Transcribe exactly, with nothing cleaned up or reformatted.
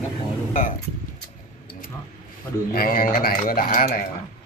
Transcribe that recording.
Gấp ngồi luôn. Đó, có đường vô. Ăn, ăn cái này mới đã nè.